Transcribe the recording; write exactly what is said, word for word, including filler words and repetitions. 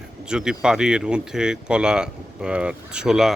যদি পারি এর মধ্যে কলা, ছোলা।